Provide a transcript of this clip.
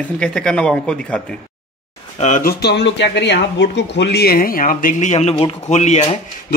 कैसे करना वो हमको दिखाते हैं। दोस्तों हम लोग क्या करिए, यहाँ बोर्ड को खोल लिए हैं। यहाँ आप देख लीजिए हमने बोर्ड को खोल लिया है।